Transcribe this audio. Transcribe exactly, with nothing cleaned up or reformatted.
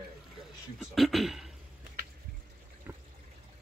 You gotta shoot something.